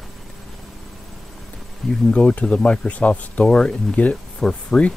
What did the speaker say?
You can go to the Microsoft Store and get it for free.